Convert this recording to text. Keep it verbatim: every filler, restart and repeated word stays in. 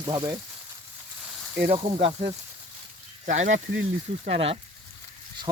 ভাবে এরকম গাছের চায়না থ্রি লিচু চারা।